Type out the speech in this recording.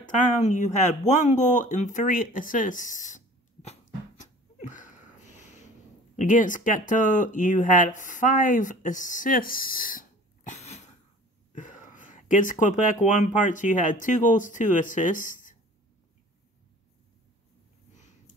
Town, you had 1 goal and 3 assists. Against Gatineau, you had 5 assists. Against Quebec Remparts, you had 2 goals, 2 assists.